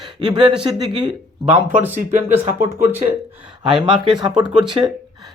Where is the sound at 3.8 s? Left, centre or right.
Centre.